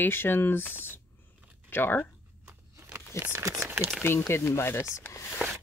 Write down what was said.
Creations jar. It's being hidden by this.